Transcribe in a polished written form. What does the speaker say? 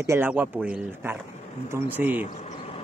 El agua por el carro. Entonces,